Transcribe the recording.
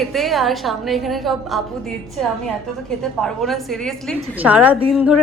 খেতে, আর সামনে এখানে সব আপু দিচ্ছে, আমি এত তো খেতে পারবো না সিরিয়াসলি। সারা দিন ধরে।